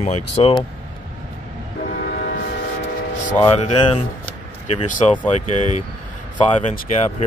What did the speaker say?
Like so. Slide it in. Give yourself like a 5-inch gap here.